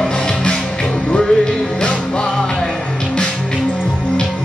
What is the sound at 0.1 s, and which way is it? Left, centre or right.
Music, left.